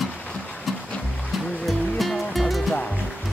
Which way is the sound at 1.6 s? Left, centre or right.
Centre.